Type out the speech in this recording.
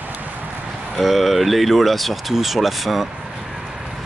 Laylow là surtout sur la fin.